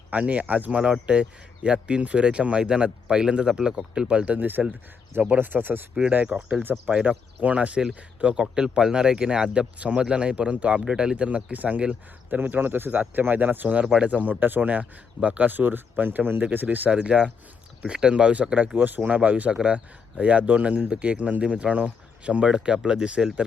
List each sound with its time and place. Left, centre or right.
0.1 s speech: right
0.7 s speech: right
4.4 s speech: right
6.2 s speech: right
8.4 s speech: centre
9.5 s speech: right
10.8 s speech: right
11.5 s speech: right
12.9 s speech: right
13.2 s speech: right
16.4 s speech: right
16.6 s speech: right
17.0 s speech: right
18.8 s speech: right